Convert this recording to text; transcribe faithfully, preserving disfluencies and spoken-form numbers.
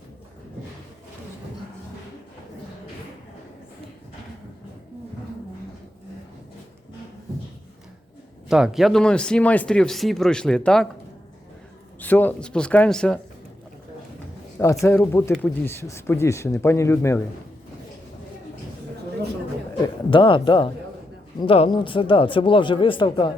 Так, я думаю, всі майстри всі пройшли, так? Все, спускаємося. А це роботи Подіс- з Подільщини, пані Людмили. Е, да, да. Да, ну це да. Це була вже виставка.